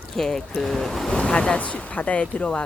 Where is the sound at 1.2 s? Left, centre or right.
Left.